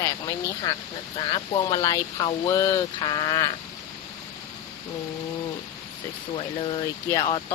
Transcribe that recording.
ตกไม่มีหักนะจ๊ะ พวงมาลัย power ค่ะ นี่สวยๆเลยเกียร์ออโต